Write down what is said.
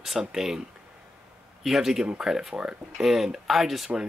Something, you have to give them credit for it. And I just wanted